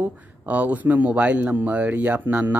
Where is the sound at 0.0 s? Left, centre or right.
Centre.